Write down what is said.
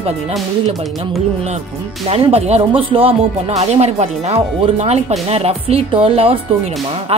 பார்த்தீங்கன்னா முதுகில் பார்த்தீங்கன்னா முள்ளு முள்ளாக இருக்கும். இந்த அனிமல் பார்த்தீங்கன்னா ரொம்ப ஸ்லோவாக மூவ் பண்ணும். அதே மாதிரி பார்த்தீங்கன்னா ஒரு நாளைக்கு பார்த்தீங்கன்னா ரஃப்லி 12 ஹவர்ஸ் தூங்கிடுமா.